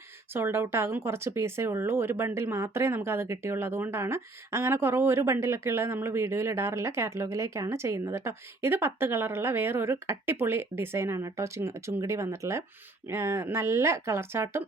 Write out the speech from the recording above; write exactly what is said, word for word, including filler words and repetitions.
Sold out ആകും. കുറച്ച് പീസേ ഉള്ളൂ. ഒരു ബണ്ടിൽ മാത്രമേ നമുക്കത് കിട്ടിയുള്ളൂ. അതുകൊണ്ടാണ് അങ്ങനെ കുറവ് ഒരു ബണ്ടിലൊക്കെ ഉള്ളത് നമ്മൾ വീഡിയോയിൽ ഇടാറില്ല, കാറ്റലോഗിലേക്കാണ് ചെയ്യുന്നത് കേട്ടോ. ഇത് പത്ത് കളറുള്ള വേറൊരു അടിപൊളി ഡിസൈനാണ് കേട്ടോ. ചുങ്കിടി വന്നിട്ടുള്ളത്. നല്ല കളർ ചാർട്ടും.